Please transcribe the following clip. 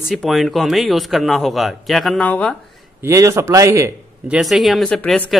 Point को हमें use करना होगा। क्या करना होगा, ये जो सप्लाई है जैसे ही हम इसे प्रेस